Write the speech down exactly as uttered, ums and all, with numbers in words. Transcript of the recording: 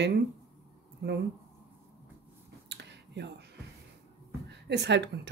Ne? Ja, ist halt unter.